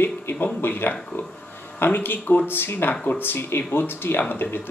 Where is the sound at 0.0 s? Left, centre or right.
Left.